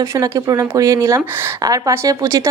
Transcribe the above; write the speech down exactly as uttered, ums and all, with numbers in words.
সোনাকে প্রণাম করিয়ে নিলাম। আর পাশে পূজিত।